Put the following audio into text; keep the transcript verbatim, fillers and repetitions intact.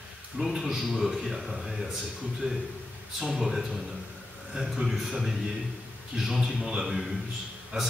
L'autre joueur qui apparaît à ses côtés semble être un inconnu familier qui gentiment l'amuse. À.